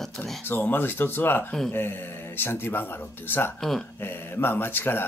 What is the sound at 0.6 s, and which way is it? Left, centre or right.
Speech, left.